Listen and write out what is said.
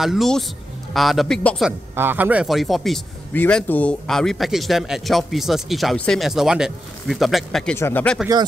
Loose, the big box one, 144 piece. We went to repackage them at 12 pieces each, same as the one that with the black package one. The black package one.